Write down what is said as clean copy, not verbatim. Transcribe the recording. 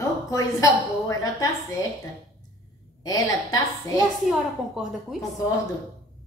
Oh, coisa boa, ela tá certa. Ela tá certa. E a senhora concorda com isso? Concordo.